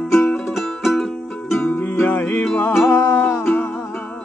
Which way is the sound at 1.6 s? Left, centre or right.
Left.